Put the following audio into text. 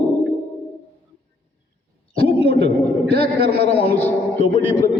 खूप मोठं त्याग करणारा माणूस कबड्डी प्रति.